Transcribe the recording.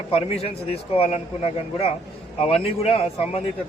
Permissions తీసుకోవాలనుకున్నా కానీ కూడా అవన్నీ కూడా సంబంధిత.